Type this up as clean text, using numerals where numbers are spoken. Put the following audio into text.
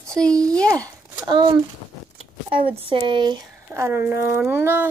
So yeah, I would say, I don't know, not.